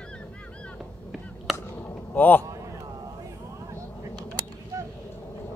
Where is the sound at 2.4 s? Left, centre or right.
Right.